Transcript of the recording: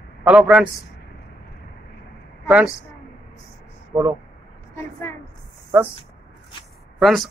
Hello friends, friends बोलो। बस friends.